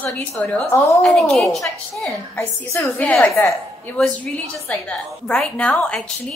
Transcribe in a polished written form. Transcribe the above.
These photos, and it gained traction. I see. So it was really like that. It was really just like that. Right now, actually,